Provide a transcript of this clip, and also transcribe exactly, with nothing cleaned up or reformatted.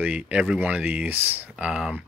Every one of these um,